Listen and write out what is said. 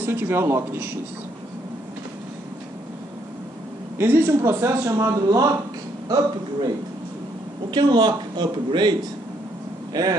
Se eu tiver o loc de x. Existe um processo chamado loc upgrade. O que é um loc upgrade? É